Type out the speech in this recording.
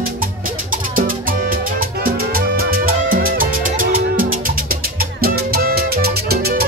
(no speech)